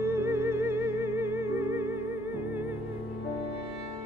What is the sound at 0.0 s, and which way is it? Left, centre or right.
Music, centre.